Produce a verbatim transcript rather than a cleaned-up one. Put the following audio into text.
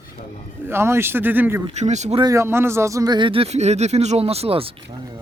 Ama işte dediğim gibi kümesi buraya yapmanız lazım ve hedef, hedefiniz olması lazım. Aynen.